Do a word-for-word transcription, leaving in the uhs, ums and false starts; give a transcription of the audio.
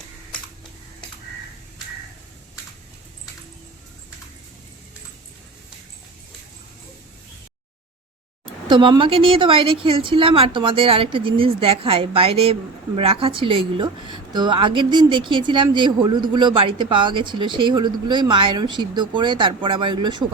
তো মাম্মাকে নিয়ে তো বাইরে খেলছিলাম, আর তোমাদের আরেকটা জিনিস দেখায়, বাইরে রাখা ছিল এগুলো। তো আগের দিন দেখিয়েছিলাম যে হলুদগুলো বাড়িতে পাওয়া গেছিলো, সেই হলুদগুলোই মা এরম সিদ্ধ করে তারপর আবার এগুলো শোকা।